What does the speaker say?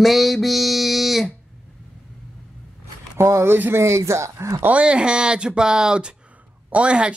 Maybe. Hold on, let me see. I only hatch